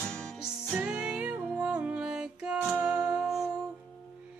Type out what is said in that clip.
Just say you won't let go.